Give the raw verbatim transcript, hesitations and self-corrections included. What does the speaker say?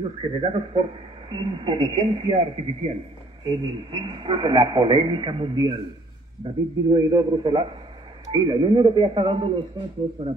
Generados por inteligencia artificial en el centro de la polémica mundial. David Bidueiro, Bruselas. Sí, la Unión Europea está dando los pasos para